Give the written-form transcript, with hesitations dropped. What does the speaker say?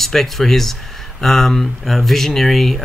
Respect for his visionary.